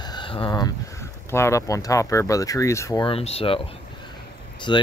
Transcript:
Plowed up on top there by the trees for them, so they